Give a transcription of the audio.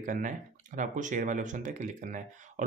करना है और आपको शेयर वाले ऑप्शन पे क्लिक करना है। और।